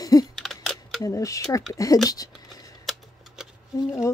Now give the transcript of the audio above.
And a sharp-edged thing. Oh,